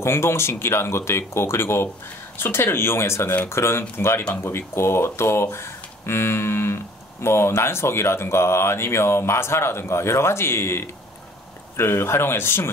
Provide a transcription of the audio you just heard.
공동심기라는 것도 있고, 그리고 수태를 이용해서는 그런 분갈이 방법이 있고, 또 뭐 난석이라든가 아니면 마사라든가 여러 가지를 활용해서 심을.